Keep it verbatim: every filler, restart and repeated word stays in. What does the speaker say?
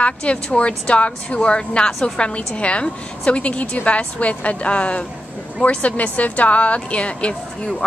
Active towards dogs who are not so friendly to him. So we think he'd do best with a, a more submissive dog if you